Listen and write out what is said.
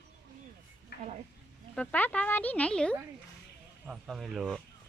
ป๊าป๊าพามาที่ไหนหรือ ก็ไม่รู้